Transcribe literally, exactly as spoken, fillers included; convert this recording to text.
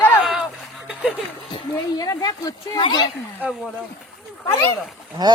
এরা দেখ করছে, দেখ না। হ্যাঁ।